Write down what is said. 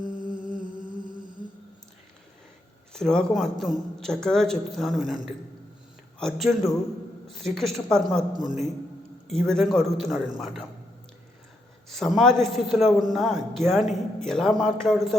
శ్లోకం అర్థం చక్కగా చెప్తున్నాను, వినండి. అర్జునుడు శ్రీకృష్ణ పరమాత్ముడిని ఈ విధంగా అడుగుతున్నాడు అనమాట. సమాధి స్థితిలో ఉన్న జ్ఞాని ఎలా మాట్లాడుతాడు?